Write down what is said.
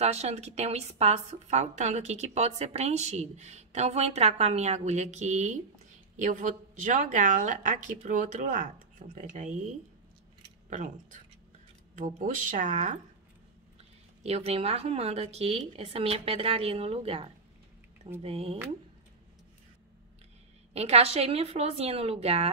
Tô achando que tem um espaço faltando aqui que pode ser preenchido. Então, eu vou entrar com a minha agulha aqui e eu vou jogá-la aqui pro outro lado. Então, peraí. Pronto. Vou puxar. E eu venho arrumando aqui essa minha pedraria no lugar. Então, vem. Encaixei minha florzinha no lugar.